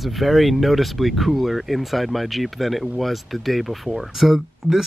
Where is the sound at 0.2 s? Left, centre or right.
Centre.